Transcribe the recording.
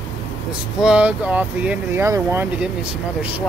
This plug off the end of the other one to get me some other slack.